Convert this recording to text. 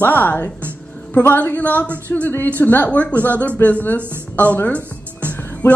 By providing an opportunity to network with other business owners. We